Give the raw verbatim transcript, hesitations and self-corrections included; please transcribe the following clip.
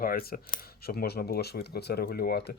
Щоб можна було швидко це регулювати.